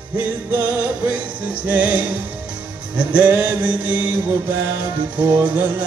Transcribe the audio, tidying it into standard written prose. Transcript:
His love breaks the chain, and every knee will bow before the Lamb.